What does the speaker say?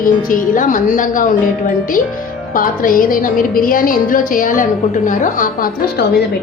ఇలా మందంగా ఉండేటువంటి పాత్ర ఏదైనా మీరు బిర్యానీ ఎందులో చేయాలి అనుకుంటున్నారో ఆ పాత్ర స్టవ్ మీద.